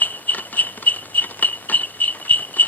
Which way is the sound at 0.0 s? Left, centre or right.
Left.